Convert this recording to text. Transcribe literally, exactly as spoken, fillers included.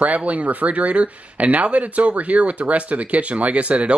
Traveling refrigerator. And now that it's over here with the rest of the kitchen, like I said, it